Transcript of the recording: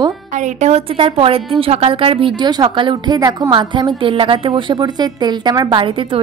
আর এটা হচ্ছে তার পরের দিন সকালকার ভিডিও। সকালে উঠেই দেখো মাথায় আমি তেল লাগাতে বসে পড়েছি। এই তেলটা আমার বাড়িতে।